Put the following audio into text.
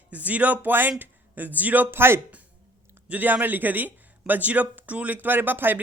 0.05 যদি আমরা লিখে দিই, বা 0.2 লিখতে পারি বা 5।